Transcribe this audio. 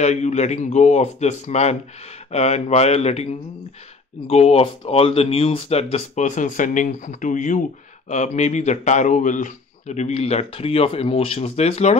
Are you letting go of this man, and why are you letting go of all the news that this person is sending to you? Maybe the tarot will reveal that. Three of Emotions. There's a lot